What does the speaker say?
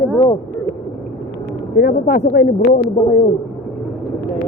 Bro. Pinapapasok kayo ni bro, ano ba kayo?